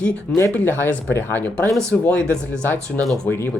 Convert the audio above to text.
Не підлягає зберіганню. Primes виводить децентралізацію на новий рівень.